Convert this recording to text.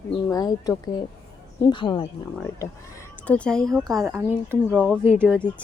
এই তোকে ভালো লাগে না আমার এটা। তো যাই হোক, আর আমি একদম র ভিডিও দিচ্ছি।